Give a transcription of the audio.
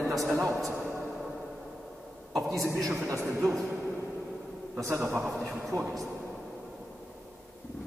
Das erlaubt sei. Ob diese Bischöfe das denn dürfen, das sei doch wahrhaftig von vorgestern.